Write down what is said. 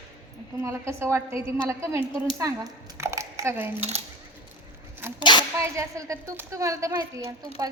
तुम्हाला कसं वाटतंय ते मला कमेंट करून सांगा सगळ्यांनी. आणि तुम्हाला पाहिजे असेल तर तूप तुम्हाला तर माहिती आहे, आणि तुपा.